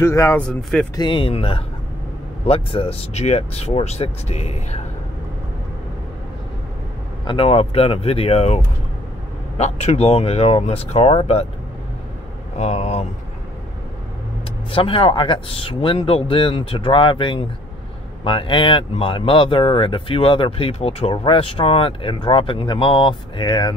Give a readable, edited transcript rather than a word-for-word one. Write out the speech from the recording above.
2015 Lexus GX460. I know I've done a video not too long ago on this car, but somehow I got swindled into driving my aunt, my mother, and a few other people to a restaurant and dropping them off, and